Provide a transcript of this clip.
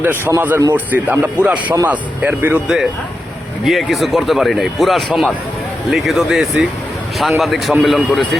সমাজের মসজিদ, আমরা পুরা সমাজ এর বিরুদ্ধে গিয়ে কিছু করতে পারি নাই। পুরা সমাজ লিখিত দিয়েছি, সাংবাদিক সম্মেলন করেছি।